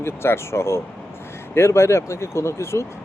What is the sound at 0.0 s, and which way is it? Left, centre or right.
Speech, left.